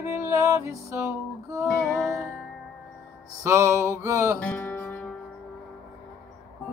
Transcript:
Love you so good, so good.